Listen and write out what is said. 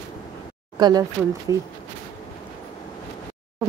Colourful सी।